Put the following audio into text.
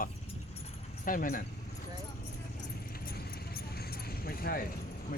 ใช่ไหมนั่น ไม่ใช่ไม่